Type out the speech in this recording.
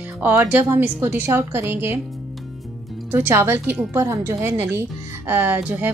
और जब हम इसको डिश आउट करेंगे तो चावल के ऊपर हम जो है नली जो है।